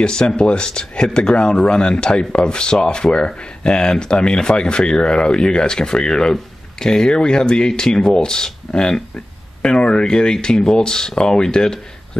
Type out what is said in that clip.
Simplest hit the ground running type of software. And I mean, if I can figure it out, you guys can figure it out. Okay, here we have the 18 volts, and in order to get 18 volts, all we did is